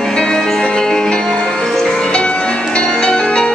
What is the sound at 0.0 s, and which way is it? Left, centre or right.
Music, centre.